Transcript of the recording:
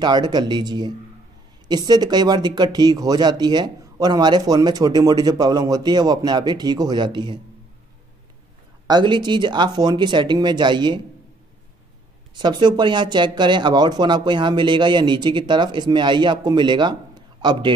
कर लीजिए। इससे तो कई बार दिक्कत ठीक हो जाती है और हमारे फ़ोन में छोटी मोटी जो प्रॉब्लम होती है वो अपने आप ही ठीक हो जाती है। अगली चीज़, आप फ़ोन की सेटिंग में जाइए, सबसे ऊपर यहाँ चेक करें अबाउट फ़ोन आपको यहाँ मिलेगा या नीचे की तरफ इसमें आइए आपको मिलेगा अपडेट।